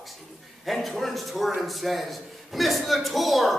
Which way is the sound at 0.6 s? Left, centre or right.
Centre.